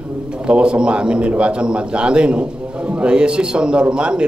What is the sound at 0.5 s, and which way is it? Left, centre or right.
A man's voice, right.